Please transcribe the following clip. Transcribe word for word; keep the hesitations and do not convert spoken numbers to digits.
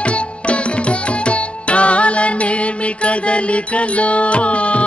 కాలనేమి కదలికలో.